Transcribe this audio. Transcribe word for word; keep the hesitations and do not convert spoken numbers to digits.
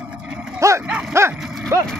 Hey! Hey!